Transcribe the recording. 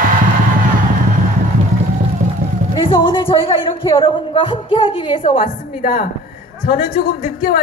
그래서 오늘 저희가 이렇게 여러분과 함께하기 위해서 왔습니다. 저는 조금 늦게